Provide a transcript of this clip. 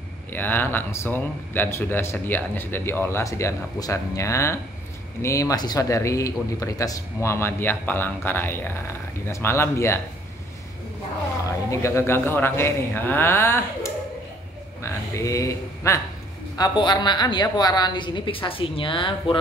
Ya, langsung, dan sudah sediaannya sudah diolah, sediaan hapusannya. Ini mahasiswa dari Universitas Muhammadiyah Palangkaraya, dinas malam dia. Oh, ini gagah-gagah orangnya ini. Hah? Nanti. Nah, pewarnaan ya, pewarnaan di sini fiksasinya kurang.